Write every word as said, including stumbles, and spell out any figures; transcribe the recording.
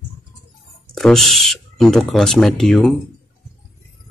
Terus untuk kelas medium.